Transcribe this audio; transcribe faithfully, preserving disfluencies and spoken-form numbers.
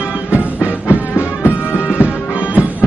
(no speech)